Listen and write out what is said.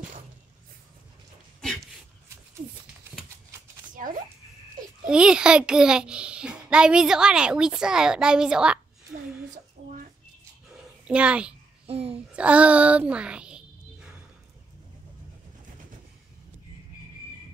Úi giời, cười. Đây mới rõ này, ui giời, đây mới rõ. Đây mới rõ. Rồi. Ừ. Rõ hơn mày.